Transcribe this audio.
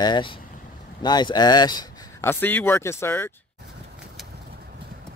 Ash. Nice, Ash. I see you working, Serge.